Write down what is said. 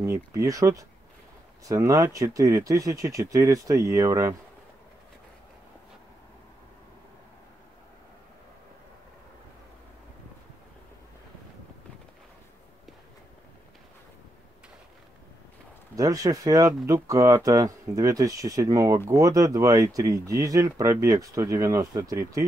Не пишут. Цена 4400 евро. Дальше Fiat Ducato 2007 года, 2.3 дизель, пробег 193